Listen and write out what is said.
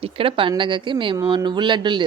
ఇక్కడ పండగకి మేము నువ్వుల లడ్డూలు.